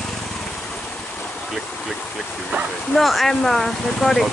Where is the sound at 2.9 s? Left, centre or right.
Centre.